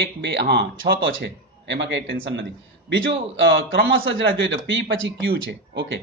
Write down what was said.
1, 2, હા, 6 તો છે, એમાં કંઈ ટેન્શન નથી. બીજું ક્રમશઃ જરા જોઈએ તો પી પછી ક્યુ છે, ઓકે.